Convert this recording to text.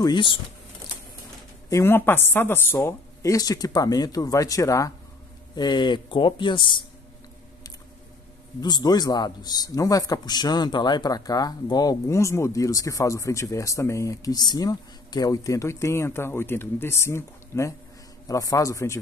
Isso, em uma passada só, este equipamento vai tirar cópias dos dois lados. Não vai ficar puxando para lá e para cá, igual alguns modelos que faz o frente e verso também aqui em cima, que é 80-80, 80-85, né? Ela faz o frente.